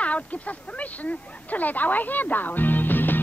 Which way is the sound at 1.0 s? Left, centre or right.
Left.